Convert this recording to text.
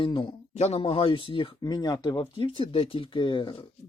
Я намагаюся їх міняти в автівці, де тільки.